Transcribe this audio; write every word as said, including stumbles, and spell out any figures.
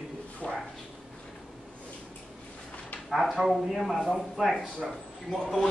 It twice. I told him I don't think so. You want authority?